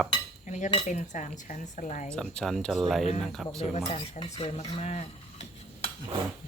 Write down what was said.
อันนี้ก็จะเป็นสามชั้นสไลด์ สามชั้นจะไหลนะครับ บอกเลยว่า สวยมาก สามชั้นสวยมาก อือฮึ